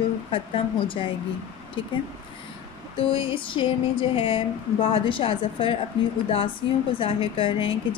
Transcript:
ख़त्म हो जाएगी। ठीक है, तो इस शेर में जो है बहादुर शाह ज़फ़र अपनी उदासियों को ज़ाहिर कर रहे हैं कि।